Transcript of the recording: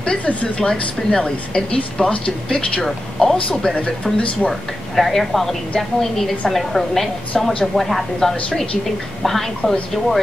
Businesses like Spinelli's, an East Boston fixture, also benefit from this work. Our air quality definitely needed some improvement. So much of what happens on the streets, you think behind closed doors.